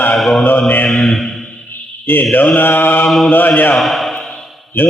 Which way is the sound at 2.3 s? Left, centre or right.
Left.